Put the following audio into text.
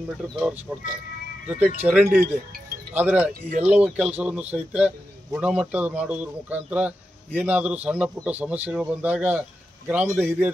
Metre favours ಕೊಡ್ತಾರೆ, ಜೊತೆಗೆ ಚರಂಡಿ ಇದೆ. ಆದರೆ ಈ ಎಲ್ಲವ ಕೆಲಸವನ್ನು ಸಹಿತ ಗುಣಮಟ್ಟದ ಮಾಡೋದ್ರ ಮುಖಾಂತರ ಏನಾದರೂ ಸಣ್ಣ ಪುಟ್ಟ ಸಮಸ್ಯೆಗಳು ಬಂದಾಗ ಗ್ರಾಮದ ಹಿರಿಯರ.